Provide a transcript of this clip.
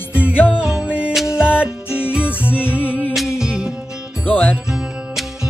The only light do you see? Go ahead.